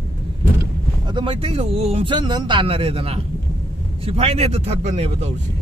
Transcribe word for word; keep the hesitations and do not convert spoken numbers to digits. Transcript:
ꯑꯗꯣ ꯃꯩꯇꯩꯅ ꯎ ꯍꯨꯝꯆꯟꯗꯅ ꯇꯥꯟꯅꯔꯦꯗꯅ ꯁꯤꯐꯥꯏꯅ ꯍꯦꯛꯇ ꯊꯠꯄꯅꯦꯕ ꯇꯧꯔꯤꯁꯦ।